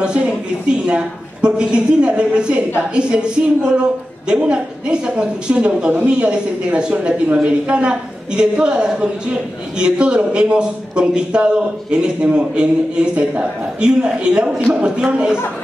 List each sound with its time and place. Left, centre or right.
0.0 s a man's voice: right